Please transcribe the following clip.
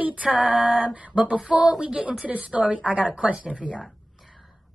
Time. But before we get into this story, I got a question for y'all.